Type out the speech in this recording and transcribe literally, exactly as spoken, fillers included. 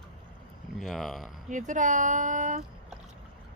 야. 얘들아.